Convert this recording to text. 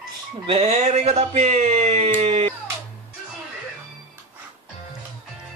Very good, Api.